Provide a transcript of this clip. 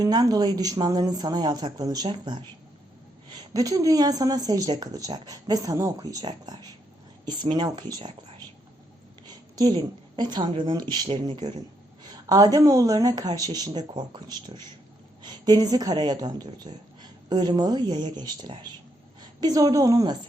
Dolayı düşmanların sana yaltaklanacaklar. Bütün dünya sana secde kılacak ve sana okuyacaklar. İsmine okuyacaklar. Gelin ve Tanrı'nın işlerini görün. Adem oğullarına karşı işinde korkunçtur. Denizi karaya döndürdü. Irmağı yaya geçtiler. Biz orada onunla